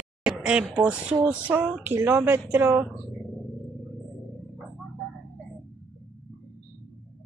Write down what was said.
En Pozuzo, kilómetro.